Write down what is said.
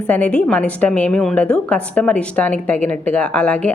అనేది మన ఇష్టం ఏమీ ఉండదు, కస్టమర్ ఇష్టానికి తగినట్టుగా అలాగే.